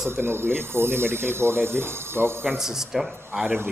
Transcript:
ദിവസത്തിനുള്ളിൽ കോന്നി മെഡിക്കൽ കോളേജിൽ token system ആരംഭിക്കും.